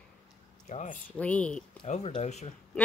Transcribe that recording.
Gosh. Sweet. Overdoser.